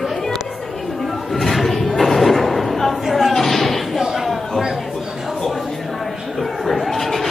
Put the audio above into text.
The pub was called The Freight.